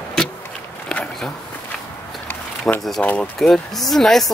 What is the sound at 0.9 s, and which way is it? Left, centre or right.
Walk, centre.